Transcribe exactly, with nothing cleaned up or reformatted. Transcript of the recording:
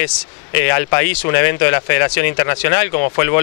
Eh, al país un evento de la Federación Internacional, como fue el